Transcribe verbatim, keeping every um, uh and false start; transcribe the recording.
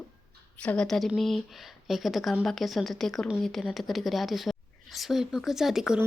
सगळ्यात आधी मी एखादं काम बाकी असेल तर ते करून घेते, ना तर कधी कधी आधी स्वय स्वयंपाकच आधी करून.